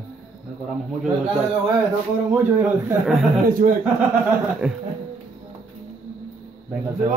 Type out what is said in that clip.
No cobramos mucho, dijo Los jueves, no cobro mucho, dijo. Venga, el.